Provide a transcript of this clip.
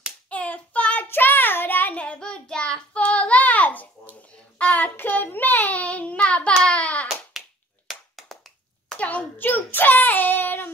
If I tried, I never die for love. I could mend my body. Don't you tread on